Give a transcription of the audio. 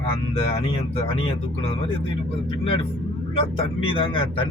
அந்த அணியை தூக்குனது மாதிரி தூக்கிட்டு போகுது. பின்னாடி ஃபுல்லாக தண்ணி தாங்க.